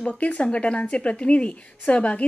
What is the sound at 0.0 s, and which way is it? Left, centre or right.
Speech, left.